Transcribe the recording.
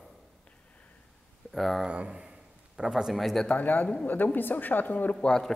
Para fazer mais detalhado, até um pincel chato número 4.